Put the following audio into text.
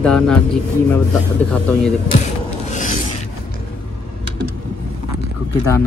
केदारनाथ जी की मैं दिखाता हूँ, ये देखो केदारनाथ।